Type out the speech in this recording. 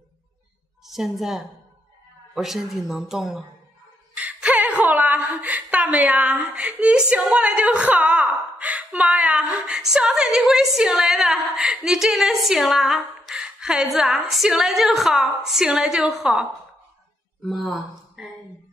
现在我身体能动了。太好了，大美啊，你醒过来就好。妈呀，相信你会醒来的，你真的醒了，孩子啊，醒来就好，醒来就好。妈。哎。